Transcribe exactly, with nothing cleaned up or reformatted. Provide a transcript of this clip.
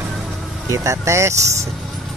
Kita tes.